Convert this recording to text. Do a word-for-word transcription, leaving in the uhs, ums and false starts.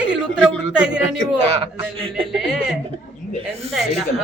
ಇಲ್ಲಿ ಉತ್ತರ ಹುಡುಕ್ತಾ ಇದೀರಾ ನೀವು. ಅಲ್ಲೆಲ್ಲೆಲ್ಲೆಲ್ಲೆ. ಎಂತ ಇಲ್ಲ.